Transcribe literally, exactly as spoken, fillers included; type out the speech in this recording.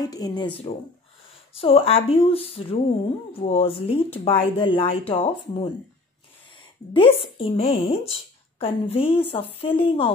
In his room. So Abu's room was lit by the light of moon. This image conveys a feeling of